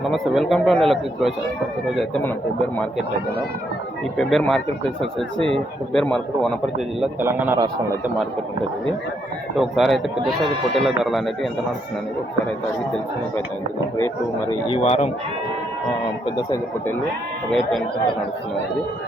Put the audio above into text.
నమస్తే, welcome to lucky క్రోషన్. ఈరోజు అయితే మనం పెబ్బేరు మార్కెట్లో అయితే ఉన్నాం. ఈ పెబ్బేరు మార్కెట్ ప్లేస్ వచ్చేసి పెబ్బేరు మార్కెట్, వనపర్తి జిల్లా, తెలంగాణ రాష్ట్రంలో అయితే మార్కెట్ ఉంటుంది ఇది. సో ఒకసారి అయితే పెద్ద సైజు పొట్టేల ధరలు అనేవి ఎంత నడుస్తుంది అనేది ఒకసారి అయితే అడిగి తెలుసుకునే ప్రయత్నం చేద్దాం. రేటు మరి ఈ వారం పెద్ద సైజు పొట్టేళ్ళు రేట్ ఎంత నడుస్తుంది అనేది.